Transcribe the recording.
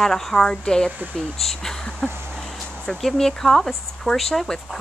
Had a hard day at the beach. So give me a call. This is Porschia with